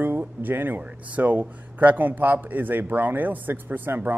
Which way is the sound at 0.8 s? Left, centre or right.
Right.